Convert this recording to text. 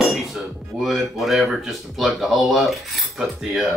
piece of wood, whatever, just to plug the hole up. Put the